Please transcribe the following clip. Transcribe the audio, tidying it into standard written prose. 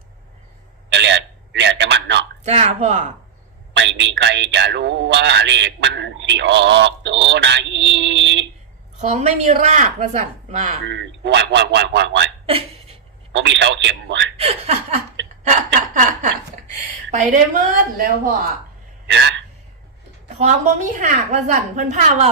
ก็แล้วแต่มันเนาะ จ้าพ่อ ไม่มีใครจะรู้ว่าเลขมันสิออกตัวไหน ของไม่มีรากว่าสั่นว่า ห่วย ห่วย ห่วย ห่วย ห่วย บ่มีเสาเข็มบ่ ไปได้เมิดแล้วพ่อ นะ ของบ่มีฮากว่าสั่น เพิ่นพาเว้า